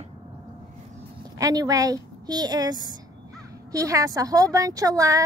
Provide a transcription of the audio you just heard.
Anyway, he has a whole bunch of love.